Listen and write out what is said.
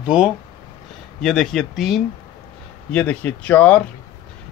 2, ये देखिए 3, ये देखिए 4।